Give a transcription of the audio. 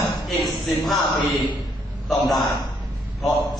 อีก 15 ปีต้องได้ เพราะ